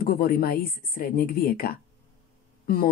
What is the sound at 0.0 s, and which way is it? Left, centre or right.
Speech, left.